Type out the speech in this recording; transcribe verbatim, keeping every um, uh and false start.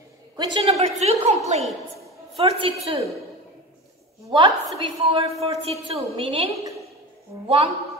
Question number two, complete. forty-two. What's before forty-two? Meaning one.